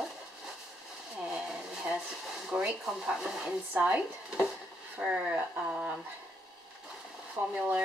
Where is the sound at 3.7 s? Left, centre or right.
Centre.